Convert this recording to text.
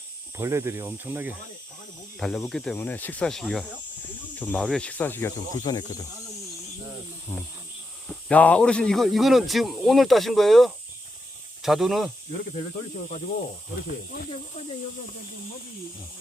벌레들이 엄청나게 달라붙기 때문에 식사 시기가 좀 마루에 식사 시기가 좀 불편했거든. 야, 어르신 이거는 지금 오늘 따신 거예요? 자두는? 이렇게 벨벨 돌리셔가지고 어르신. 어제 여기 뭐지?